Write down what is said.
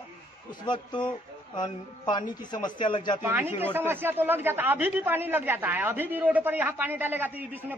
उस वक्त तो पानी की समस्या लग जाती है। पानी की समस्या तो लग जाता है, अभी भी पानी लग जाता है। अभी भी रोड पर यहाँ पानी डालेगा तो बीच में।